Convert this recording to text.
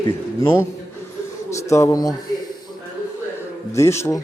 Дно ставимо, дишло.